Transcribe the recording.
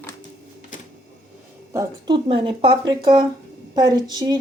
Так, тут в мене паприка, перець чилі.